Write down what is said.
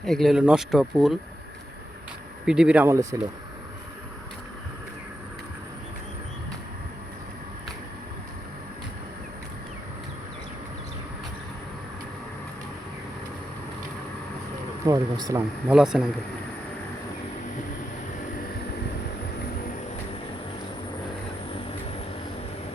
এগুলো হলো নষ্ট পুল, পিডিবির আমলে ছিল। ওয়ালাইকুম আসসালাম, ভালো আছেন আঙ্কেল?